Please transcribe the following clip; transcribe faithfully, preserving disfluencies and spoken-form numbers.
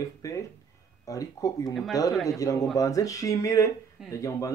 F P R. Ariko uyu mudari Arimo aratora ndagira ngo nyakubahwa. mbanze nshimire, ndagira ngo mbanze.